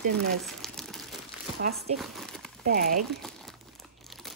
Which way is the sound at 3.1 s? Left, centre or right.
Centre.